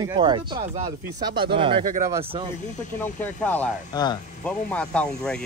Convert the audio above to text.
Importa. Tudo atrasado, fiz sabadão na marca gravação. Pergunta que não quer calar. Vamos matar um drag